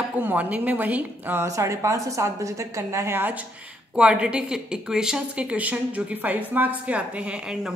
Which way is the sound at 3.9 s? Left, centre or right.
Centre.